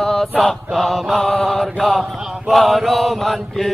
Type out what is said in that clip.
Sapta Marga Pedoman.